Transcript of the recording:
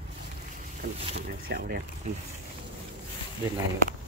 Căn thẳng này sẹo đẹp. Ừ. Bên này.